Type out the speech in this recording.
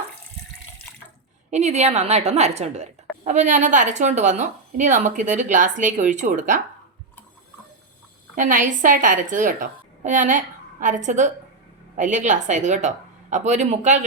ഇനി ഇത് ഞാൻ നന്നായിട്ടൊന്ന് അരച്ചുകൊണ്ട് വരട്ടെ. അപ്പോൾ ഞാനത് അരച്ചുകൊണ്ട് വന്നു. ഇനി നമുക്കിതൊരു ഗ്ലാസ്സിലേക്ക് ഒഴിച്ചു കൊടുക്കാം. ഞാൻ നൈസായിട്ട് അരച്ചത് കേട്ടോ. അപ്പോൾ ഞാൻ അരച്ചത് വലിയ ഗ്ലാസ്സായത് കേട്ടോ. അപ്പോൾ ഒരു മുക്കാൽ